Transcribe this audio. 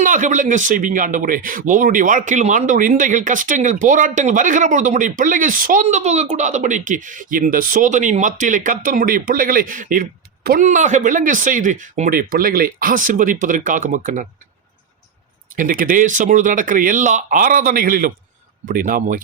விளங்க செய்வீங்க ஆண்டவரே. ஒவ்வொருடைய வாழ்க்கையிலும் ஆண்டவர் நிந்தைகள், கஷ்டங்கள், போராட்டங்கள் வருகிற பொழுது உம்முடைய பிள்ளைகள் சோர்ந்து போகக்கூடாதபடிக்கு இந்த சோதனையின் மத்தியிலே கர்த்தர் உம்முடைய பிள்ளைகளை நீர் பொன்னாக விளங்க செய்து உம்முடைய பிள்ளைகளை ஆசீர்வதிப்பதற்காக உமக்கு நன்றி. இன்றைக்கு தேசம் முழுவதும் நடக்கிற எல்லா ஆராதனைகளிலும் இப்படி நாம்.